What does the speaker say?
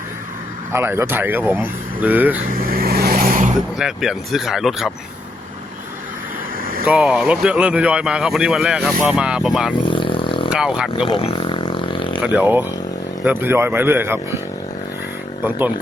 อะไหล่รถไถครับผม หรือ แลกเปลี่ยนซื้อขายรถครับ ก็รถเริ่มทยอยมาครับวันนี้วันแรกครับก็มาประมาณ 9 คันครับผม ก็เดี๋ยว เริ่มทยอยมาเรื่อยครับ เบื้องต้น